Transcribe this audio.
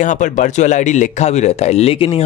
यहाँ पर virtual ID लिखा भी रहता है, लेकिन यहाँ